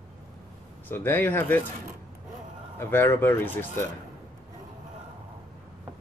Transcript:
So there you have it, a variable resistor.